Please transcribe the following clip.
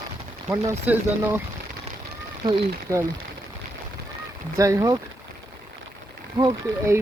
মনে হচ্ছে যেন যাই হোক এই।